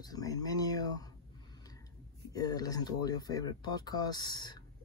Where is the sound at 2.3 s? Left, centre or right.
Centre.